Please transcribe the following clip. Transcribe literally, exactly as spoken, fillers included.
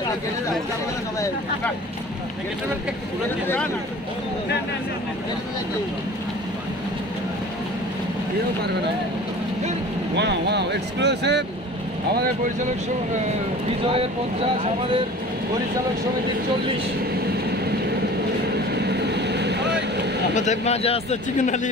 কেউ পারবে না। Wow wow exclusive. আমাদের পরিচালক বিজয়ের পঞ্চাশ, আমাদের পরিচালক সমিতির চল্লিশ। আমাদের মাঝে আসছে চিকেন আলী।